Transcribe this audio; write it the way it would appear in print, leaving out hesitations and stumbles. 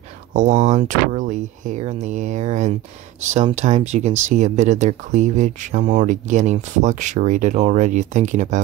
Long twirly hair in the air, and sometimes you can see a bit of their cleavage. I'm already getting fluctuated already thinking about